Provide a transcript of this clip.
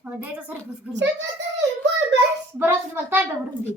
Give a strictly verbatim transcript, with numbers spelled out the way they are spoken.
हो, द्यायचा सरबत करून. बरं असं मला तांब्या भरून दे.